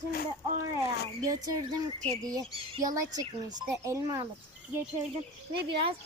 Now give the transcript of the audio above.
Şimdi oraya götürdüm kediyi. Yola çıkmıştı. Elime alıp götürdüm ve biraz.